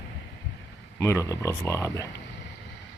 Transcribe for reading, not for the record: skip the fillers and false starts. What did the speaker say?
Миру, добра, злагоди.